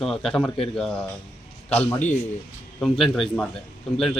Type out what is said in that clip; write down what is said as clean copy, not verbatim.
Customer ಕೇರ್ಗೆ ಕಾಲ್ ಮಾಡಿ complaint raise ಮಾಡಿದೆ. Complaint.